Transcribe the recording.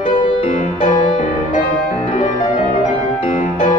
(no speech)